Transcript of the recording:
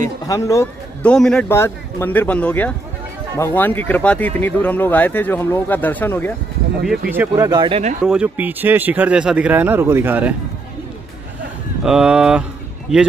हम लोग 2 मिनट बाद मंदिर बंद हो गया। भगवान की कृपा थी, इतनी दूर हम लोग आए थे जो हम लोगों का दर्शन हो गया। अब ये पीछे पूरा गार्डन है, तो वो जो पीछे शिखर जैसा दिख रहा है ना, रुको दिखा रहे हैं, ये।